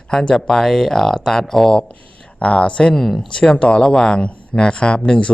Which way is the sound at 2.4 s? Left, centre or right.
Left.